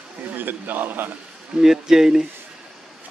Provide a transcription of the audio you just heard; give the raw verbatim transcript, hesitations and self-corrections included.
មានដល់ហើយ មៀតយាយនេះ។